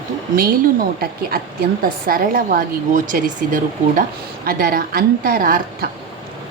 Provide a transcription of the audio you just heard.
ಮೇಲುನೋಟಕ್ಕೆ ಅತ್ಯಂತ ಸರಳವಾಗಿ ಗೋಚರಿಸಿದರೂ ಕೂಡ ಅದರ ಅಂತರಾರ್ಥ.